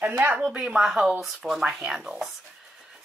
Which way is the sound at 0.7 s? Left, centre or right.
Centre.